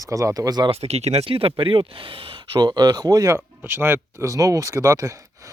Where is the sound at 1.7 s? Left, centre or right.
Right.